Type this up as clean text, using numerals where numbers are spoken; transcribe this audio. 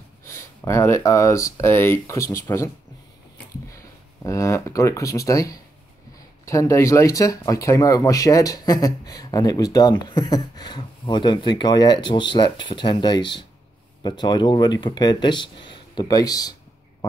I had it as a Christmas present. I got it Christmas Day. 10 days later, I came out of my shed and it was done. I don't think I ate or slept for 10 days. But I'd already prepared this, the base.